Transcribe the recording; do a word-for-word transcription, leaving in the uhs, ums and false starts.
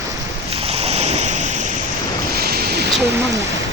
Picture mama.